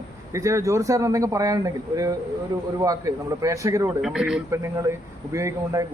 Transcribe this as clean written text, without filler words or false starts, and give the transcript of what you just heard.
തീർച്ചയായും ജോർജ് സാറിന് എന്തെങ്കിലും പറയാനുണ്ടെങ്കിൽ ഒരു ഒരു ഒരു വാക്ക് നമ്മുടെ പ്രേക്ഷകരോട്, നമ്മുടെ ഈ ഉൽപ്പന്നങ്ങൾ ഉപയോഗിക്കുമുണ്ടായ.